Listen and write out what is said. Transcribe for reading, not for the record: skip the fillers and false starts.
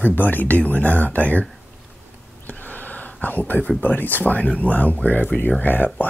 Everybody doing out there? I hope everybody's fine and well wherever you're at.